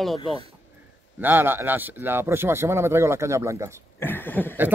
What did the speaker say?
Los dos. Nada, la próxima semana me traigo las cañas blancas.